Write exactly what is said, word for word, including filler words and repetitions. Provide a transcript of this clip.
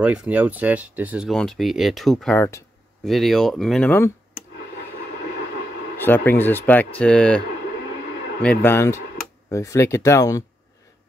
Right from the outset, this is going to be a two-part video minimum. So that brings us back to mid-band. If we flick it down,